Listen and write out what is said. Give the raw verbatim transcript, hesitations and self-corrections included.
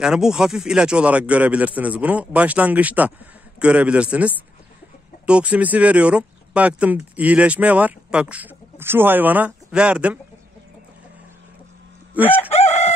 Yani bu hafif ilaç olarak görebilirsiniz bunu. Başlangıçta görebilirsiniz. Doksimis'i veriyorum. Baktım iyileşme var. Bak şu hayvana verdim. üç.